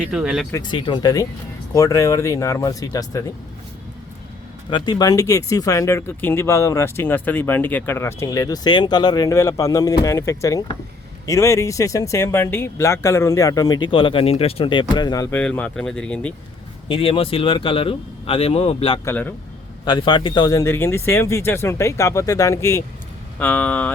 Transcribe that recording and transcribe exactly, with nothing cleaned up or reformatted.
Seat electric seat ఉంటుంది. కో డ్రైవర్ది normal seat వస్తుంది. ప్రతి బండికి XUV five hundred కింది భాగం రస్టింగ్ వస్తుంది. ఈ బండికి ఎక్కడ రస్టింగ్ లేదు. సేమ్ కలర్, రెండు వేల పంతొమ్మిది మ్యానుఫ్యాక్చరింగ్, ఇరవై రిజిస్ట్రేషన్, సేమ్ బండి, బ్లాక్ కలర్ ఉంది, ఆటోమేటిక్. వాళ్ళకి ఇంట్రెస్ట్ ఉంటే ఎప్పుడు. అది నలభై వేలు మాత్రమే తిరిగింది. ఇది ఏమో సిల్వర్ కలరు, అదేమో బ్లాక్ కలరు. అది ఫార్టీ థౌజండ్ తిరిగింది. సేమ్ ఫీచర్స్ ఉంటాయి, కాకపోతే దానికి. ఆ,